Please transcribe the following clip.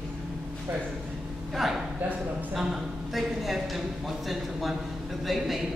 President. Right. That's what I'm saying. They can have them or send to one, because they may